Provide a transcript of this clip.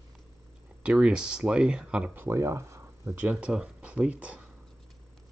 Darius Slay out of playoff. Magenta plate.